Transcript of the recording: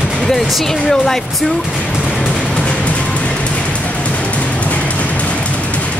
You're gonna cheat in real life too?